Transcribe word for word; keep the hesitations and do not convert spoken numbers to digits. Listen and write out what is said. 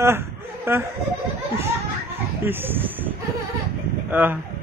Ah, ah, is, is. Ah.